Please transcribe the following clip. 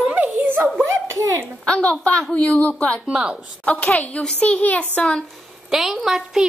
Mommy, he's a Webkin. I'm gonna find who you look like most. Okay, you see here, son, there ain't much people.